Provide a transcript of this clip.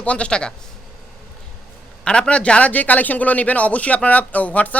50 টাকা। আর আপনারা যারা যে কালেকশনগুলো নেবেন অবশ্যই আপনারা হোয়াটসঅ্যাপ।